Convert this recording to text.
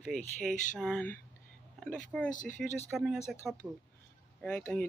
Vacation. And of course, if you're just coming as a couple, right, and you